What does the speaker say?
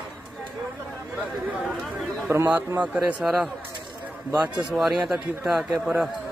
परमात्मा करे सारा। बस च सवारियां तो ठीक ठाक है, पर।